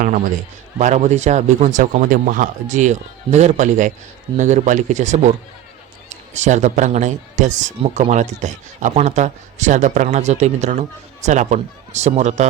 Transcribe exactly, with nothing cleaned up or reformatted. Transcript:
प्रांगणामध्ये बारामतीच्या भिगवण चौकामध्ये महा जी नगरपालिका आहे, नगरपालिकेच्या समोर शारदा प्रांगण आहे, त्याच मुक्कामाला तिथं आहे. आपण आता शारदा प्रांगणात जातोय मित्रांनो. चला, आपण समोर आता.